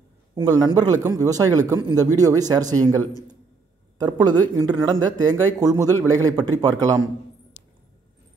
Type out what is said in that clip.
உங்கள் நண்பர்களுக்கும் விவசாயிகளுக்கும் இந்த வீடியோவை ஷேர் செய்யுங்கள். தற்பொழுது இன்று நடந்த தேங்காய் கொள்முதல் விலைகளை பற்றி பார்க்கலாம்.